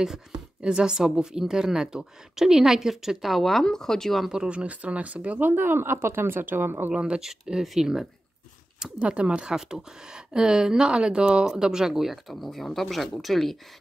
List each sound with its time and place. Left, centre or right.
0.0 s a woman's voice: centre
4.5 s speech: right
5.5 s speech: right
6.9 s a woman's voice: centre
9.0 s a woman's voice: right; by 13.6 s centre